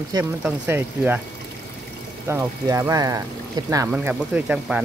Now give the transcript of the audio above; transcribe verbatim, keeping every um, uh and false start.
เค็มมันต้องใส่เกลือ ต้องเอาเกลือมาเฮ็ดน้ำมันครับบ่คือจังปลา